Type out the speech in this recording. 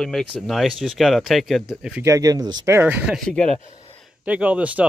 Makes it nice. You just got to take it, if you got to get into the spare, you got to take all this stuff.